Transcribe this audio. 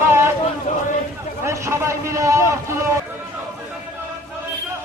সবাই মিলে আওয়াজ তুলো।